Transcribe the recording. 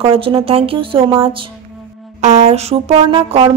করার জন্য thank you so much. R Suparna.